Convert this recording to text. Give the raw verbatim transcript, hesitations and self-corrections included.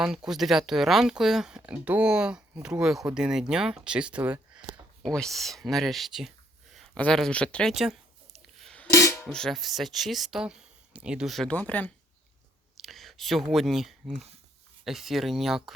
Ранку з дев'ятої ранку до другої години дня чистили. Ось, нарешті. А зараз вже третя. Вже все чисто і дуже добре. Сьогодні ефіри ніяк.